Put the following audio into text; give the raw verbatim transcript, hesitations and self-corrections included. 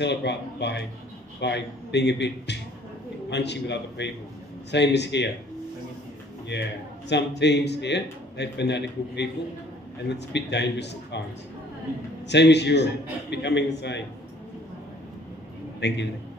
Celebrate by by being a bit punchy with other people. Same as here. Yeah. Some teams here, they're fanatical people, and it's a bit dangerous at times. Same as Europe, becoming the same. Thank you.